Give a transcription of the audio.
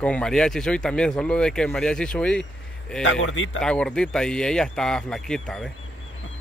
Con María Chichuy también, solo de que María Chichuy está gordita. Está gordita y ella está flaquita, ¿ves?